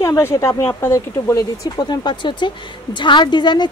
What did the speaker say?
আমরা সেটা আমি আপনাদেরকে একটু বলে দিচ্ছি। প্রথমে পাচ্ছি হচ্ছে ঝাড় ডিজাইনের।